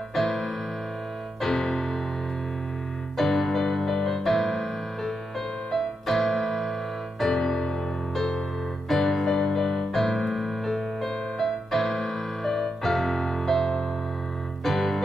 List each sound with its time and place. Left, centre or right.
0.1 s keyboard: centre
1.4 s piano: centre
3.2 s music: centre
6.0 s piano: centre
7.2 s music: centre